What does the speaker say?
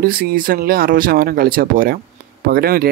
ഒരു സീസണിൽ 60% കളിച്ചാൽ പോരാ, പകരം.